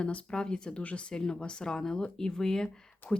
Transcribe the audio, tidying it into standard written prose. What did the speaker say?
Насправді це дуже сильно вас ранило, і ви